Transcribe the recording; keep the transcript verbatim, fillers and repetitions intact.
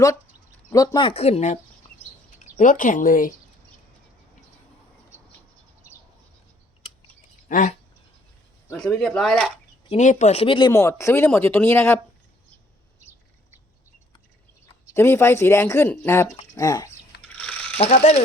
รถ รถมากขึ้นนะครับ เป็นรถแข่งเลย อ่ะ เปิดสวิตช์เรียบร้อยแล้ว ทีนี้เปิดสวิตช์รีโมท สวิตช์รีโมทอยู่ตรงนี้นะครับ จะมีไฟสีแดงขึ้นนะครับ อ่า นะครับได้เลย